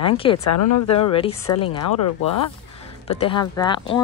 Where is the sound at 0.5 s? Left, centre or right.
Left.